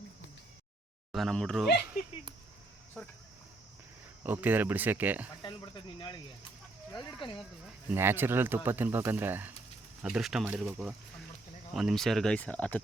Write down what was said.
ನಮ್ಮ ಹುಡ್ರು ಹೋಗ್ತಿದ್ದಾರೆ ಬಿಡಿಸೋಕ್ಕೆ. ನ್ಯಾಚುರಲ್ ತುಪ್ಪ ತಿನ್ಬೇಕಂದ್ರೆ ಅದೃಷ್ಟ ಮಾಡಿರ್ಬೇಕು. ಒಂದು ನಿಮಿಷ ಗೈಸ್, ಹತ್ತು.